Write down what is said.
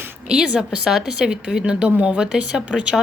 І записатися, відповідно, домовитися про час.